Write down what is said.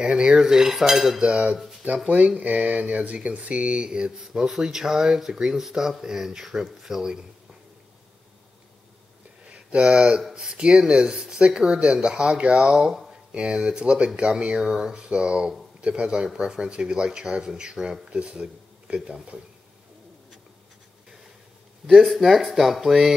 And here's the inside of the dumpling, and as you can see, it's mostly chives, the green stuff, and shrimp filling. The skin is thicker than the hagao, and it's a little bit gummier, so depends on your preference. If you like chives and shrimp, this is a good dumpling. This next dumpling